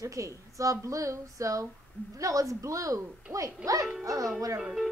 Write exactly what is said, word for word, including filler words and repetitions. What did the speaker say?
Okay, it's all blue, so no, it's blue. Wait, what? Oh, whatever.